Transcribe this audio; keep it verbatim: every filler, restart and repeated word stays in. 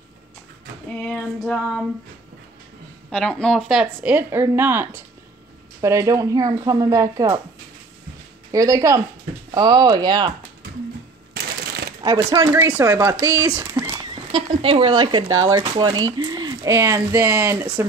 And, um, I don't know if that's it or not, but I don't hear 'em coming back up. Here they come. Oh, yeah. I was hungry, so I bought these. They were like a dollar twenty. And then some